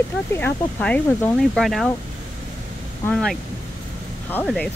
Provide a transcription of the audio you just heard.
I thought the apple pie was only brought out on holidays.